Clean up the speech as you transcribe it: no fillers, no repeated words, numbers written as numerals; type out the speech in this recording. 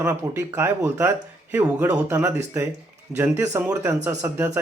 पोटी काय बोलतात हे उघड होताना दिसतंय. जनतेसमोर त्यांचा सध्याचा.